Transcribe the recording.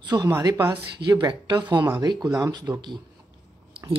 सो हमारे पास ये vector form आ गई कूलम्ब्स लॉ की।